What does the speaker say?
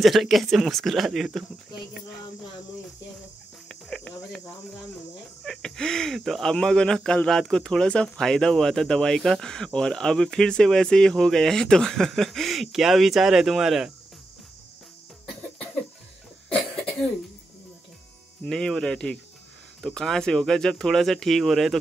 जरा कैसे मुस्कुरा रहे हो तुम? राम राम। तो अम्मा को ना कल रात को थोड़ा सा फ़ायदा हुआ था दवाई का, और अब फिर से वैसे ही हो गया है। तो क्या विचार है तुम्हारा? नहीं हो रहा है ठीक, तो कहाँ से होगा जब थोड़ा सा ठीक हो रहा है तो।